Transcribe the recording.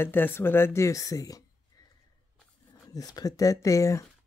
That's what I do see. Just put that there.